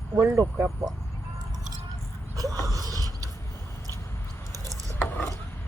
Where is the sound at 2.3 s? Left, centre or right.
Right.